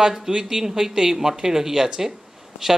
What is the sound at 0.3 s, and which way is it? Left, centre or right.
Speech, right.